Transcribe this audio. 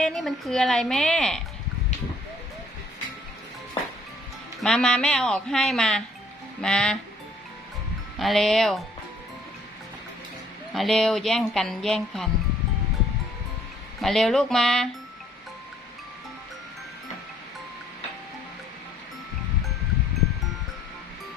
นี่มันคืออะไรแม่ มามาแม่เอาออกให้มา มา มาเร็ว มาเร็วแย่งกันแย่งกัน มาเร็วลูกมา